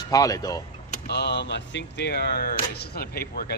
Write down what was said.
Pallet though? I think they are. It's just on the paperwork.